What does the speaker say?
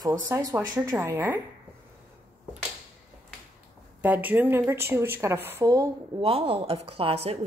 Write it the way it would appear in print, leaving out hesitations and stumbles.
Full-size washer dryer. Bedroom number 2, which got a full wall of closet.